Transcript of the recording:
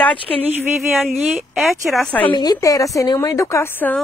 Que eles vivem ali é tirar açaí. A família inteira, sem nenhuma educação.